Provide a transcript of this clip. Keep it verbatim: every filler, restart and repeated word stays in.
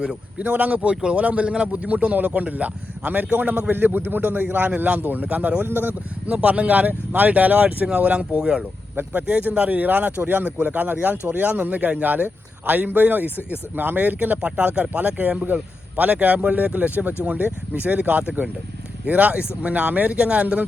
വരും. പിന്നെ ഓലങ്ങ് പോയിക്കോളും. ഓല ഇങ്ങനെ ബുദ്ധിമുട്ടൊന്നും ഓലെ കൊണ്ടില്ല. അമേരിക്ക കൊണ്ട് നമുക്ക് വലിയ ബുദ്ധിമുട്ടൊന്നും ഇറാനില്ലാന്ന് തോന്നുന്നു. കാരണം എന്താ പറയുക, ഓലെന്തെങ്കിലും ഒന്ന് പറഞ്ഞു നാല് ഡയലോഗ് അടിച്ച് ഓലങ്ങ് പോവുകയുള്ളൂ. പ്ര- പ്രത്യേകിച്ച് എന്താ പറയുക, ഇറാനെ ചൊറിയാൻ നിൽക്കൂല. കാരണം ഇറാൻ ചൊറിയാൻ നിന്ന് കഴിഞ്ഞാൽ അമ്പതിനോ is is അമേരിക്കന്റെ പട്ടാൾക്കാർ പല ക്യാമ്പുകൾ പല ക്യാമ്പുകളിലേക്ക് ലക്ഷ്യം വെച്ചുകൊണ്ട് മിസൈൽ കാത്തുക്കുന്നുണ്ട്. ഇറാ ഇസ് പിന്നെ അമേരിക്ക അങ്ങനെ എന്തെങ്കിലും.